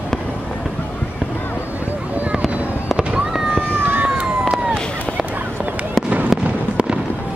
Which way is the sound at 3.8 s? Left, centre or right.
Right.